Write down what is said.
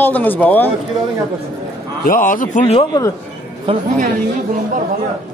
Oldingiz, baba? Yo'q, hozir pul yo'q, bir 40 ming, 50 ming pulim bor, xolos.